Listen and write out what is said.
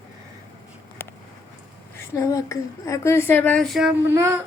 Şuna bakın. Arkadaşlar, ben şu an bunu